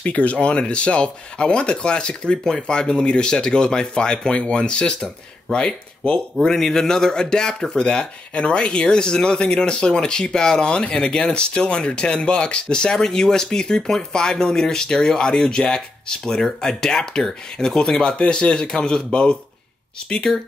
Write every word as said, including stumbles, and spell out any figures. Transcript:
Speakers on it itself. I want the classic three point five millimeter set to go with my five point one system, right? Well, we're gonna need another adapter for that. And right here, this is another thing you don't necessarily wanna cheap out on. And again, it's still under ten bucks. The Sabrent U S B three point five millimeter stereo audio jack splitter adapter. And the cool thing about this is it comes with both speaker